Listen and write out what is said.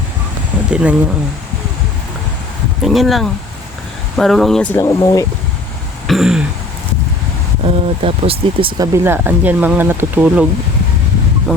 O, tingnan nyo. Oh. Ganyan lang. Marunong yan silang umuwi. Tapos dito sa kabila, andyan mga natutulog.